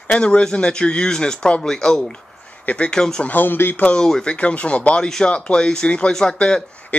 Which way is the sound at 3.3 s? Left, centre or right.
Left.